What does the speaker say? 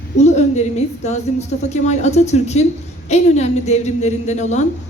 Ulu Önderimiz Gazi Mustafa Kemal Atatürk'ün en önemli devrimlerinden olan